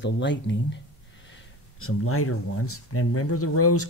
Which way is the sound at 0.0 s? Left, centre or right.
Left.